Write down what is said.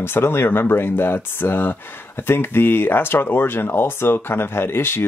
I'm suddenly remembering that I think the Astaroth Origin also kind of had issues.